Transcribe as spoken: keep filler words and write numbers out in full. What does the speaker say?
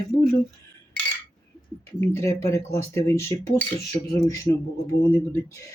Буду. Мені треба перекласти в інший посуд, щоб зручно було, бо вони будуть.